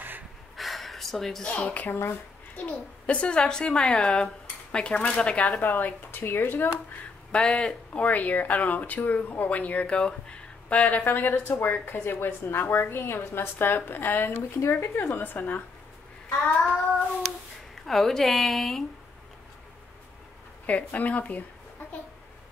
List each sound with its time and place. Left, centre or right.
0.6 s gasp: centre
1.4 s a woman's voice: centre
7.3 s a woman's voice: centre; by 15.6 s left
16.6 s a woman's voice: centre
20.6 s speech: left